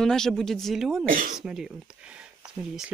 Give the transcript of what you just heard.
У нас же будет зеленый. Смотри, вот, смотри, если